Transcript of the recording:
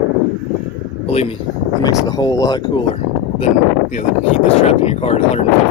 Believe me, it makes it a whole lot cooler than the heat that's trapped in your car at 150.